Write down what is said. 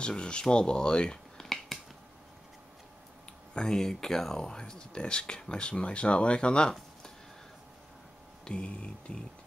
I was a small boy. There you go. Here's the disc. Nice, some nice artwork on that. D, D,